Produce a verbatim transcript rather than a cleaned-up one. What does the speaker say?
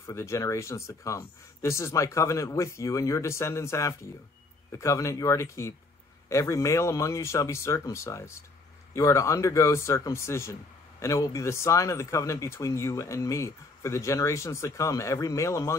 For the generations to come. This is my covenant with you and your descendants after you, the covenant you are to keep. Every male among you shall be circumcised. You are to undergo circumcision, and it will be the sign of the covenant between you and me for the generations to come. Every male among